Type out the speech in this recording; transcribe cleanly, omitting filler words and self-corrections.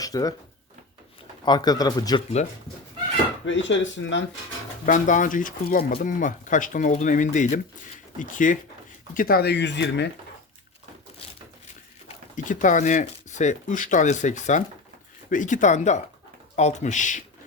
Başlığı. Arka tarafı cırtlı. Ve içerisinden ben daha önce hiç kullanmadım ama kaç tane olduğunu emin değilim. 2, 2 tane 120, 2 tane, 3 tane 80 ve 2 tane de 60.